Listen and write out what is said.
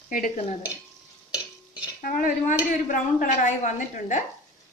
എടുക്കുന്നത്. സവാള ഒരുമാതിരി ഒരു ബ്രൗൺ കളറായി വന്നിട്ടുണ്ട്.